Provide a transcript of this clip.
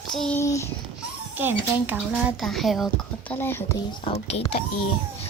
知驚唔驚狗啦，但係我覺得咧，佢哋狗幾得意。